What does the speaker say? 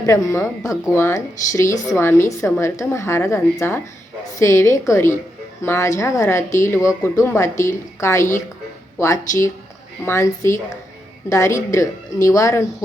ब्रह्म भगवान श्री स्वामी समर्थ महाराजांचा सेवेकरी. माझ्या घरातील व कुटुंबातील कायिक, वाचिक, मानसिक दारिद्र्य निवारण.